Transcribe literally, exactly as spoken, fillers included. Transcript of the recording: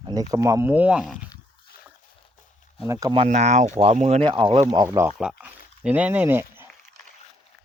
อันนี้ก็มะม่วง อันนั้นก็มะนาวขวามือเนี่ยออกเริ่มออกดอกละนี่นี่นี่นี่